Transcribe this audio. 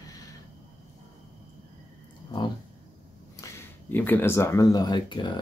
يمكن إذا عملنا هيك.